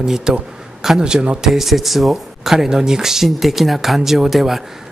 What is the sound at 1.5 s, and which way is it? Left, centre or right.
Speech, centre.